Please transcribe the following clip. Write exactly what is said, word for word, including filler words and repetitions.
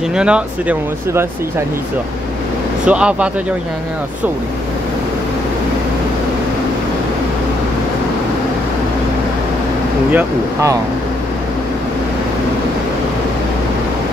今天呢，四点五十四分，四一三七四，说二发这就应该要受理。五月五号。